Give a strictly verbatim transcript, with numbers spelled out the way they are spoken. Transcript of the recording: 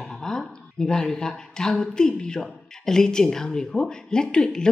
ပါပါ။မိဘတွေကဒါကိုသိပြီးတော့အလေ့ကျင့်ကောင်းတွေကိုလက်တွေ့